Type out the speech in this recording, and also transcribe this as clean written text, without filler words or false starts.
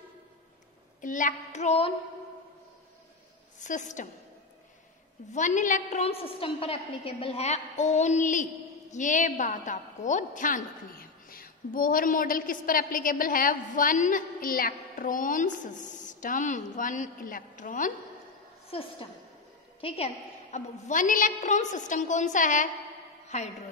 Electron system, one electron system पर applicable है only, ये बात आपको ध्यान रखनी है। बोहर मॉडल किस पर एप्लीकेबल है? One electron system, one electron system, ठीक है। अब one electron system कौन सा है? हाइड्रोजन।